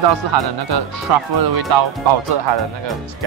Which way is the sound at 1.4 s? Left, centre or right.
Right.